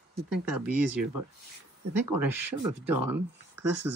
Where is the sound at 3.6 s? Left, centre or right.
Centre.